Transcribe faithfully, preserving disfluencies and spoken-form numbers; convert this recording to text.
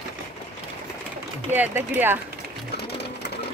ये दगड़िया।